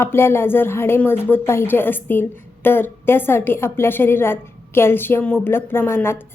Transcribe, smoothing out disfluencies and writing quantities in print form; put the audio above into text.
आपल्याला जर हाडे मजबूत पाहिजे असतील तर त्यासाठी आपल्या शरीरात कॅल्शियम मुबलक प्रमाणात.